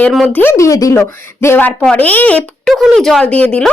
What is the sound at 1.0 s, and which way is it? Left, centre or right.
Speech, left.